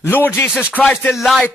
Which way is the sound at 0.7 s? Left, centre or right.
Left.